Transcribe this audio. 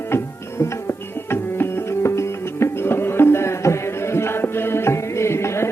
(no speech)